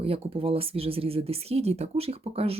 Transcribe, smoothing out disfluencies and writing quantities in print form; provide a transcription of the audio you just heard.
Я купувала свіжі зрізи дисхідій, також їх покажу.